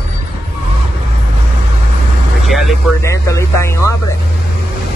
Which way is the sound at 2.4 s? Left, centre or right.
Centre.